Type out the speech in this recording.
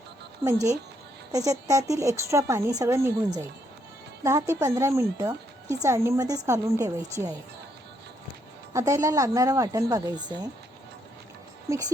म्हणजे त्यातील एक्स्ट्रा पाणी सगळं निघून जाईल. 10 ते 15 मिनटं ही चाळणीमध्येच घालून ठेवायची आहे. आता याला लागणारं वाटण बघायचं आहे. मिक्सी.